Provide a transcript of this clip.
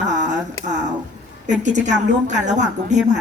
เป็นกิจกรรมร่วมกันระหว่างกรุงเทพมหาน